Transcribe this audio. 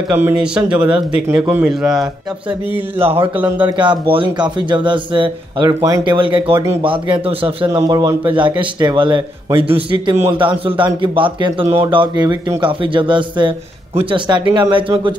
Combination ज़बरदस्त देखने को मिल रहा है। तब से भी लाहौर कलंदर का बॉलिंग काफ़ी ज़बरदस्त है। अगर पॉइंट टेबल के अकॉर्डिंग बात करें तो सबसे नंबर 1 पे जाके स्टेबल है। वहीं दूसरी टीम मुल्तान सुल्तान की बात करें तो नो डाउट ये भी टीम काफ़ी ज़बरदस्त है। कुछ स्टार्टिंग का मैच में कुछ